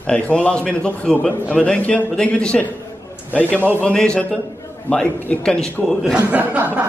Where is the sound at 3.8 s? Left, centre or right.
Centre.